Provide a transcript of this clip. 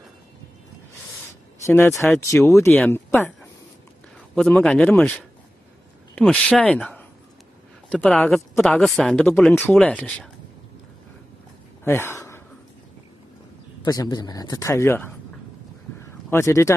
现在才9点半，我怎么感觉这么晒呢？这不打个伞，这都不能出来，这是。哎呀，不行不行不行，这太热了，而且这站。